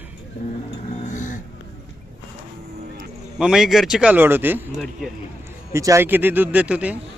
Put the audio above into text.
मामा, ही घरची कालवड होती? घरचे. हिची आई किती दूध देत होती?